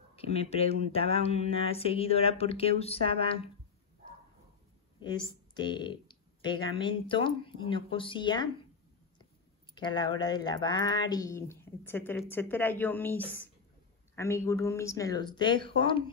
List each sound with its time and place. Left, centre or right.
0.1 s speech: left
5.0 s speech: centre
9.8 s speech: centre